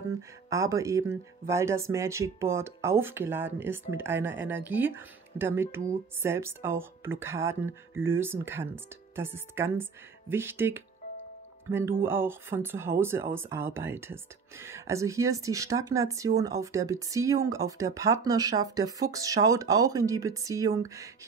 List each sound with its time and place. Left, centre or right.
0.5 s speech: centre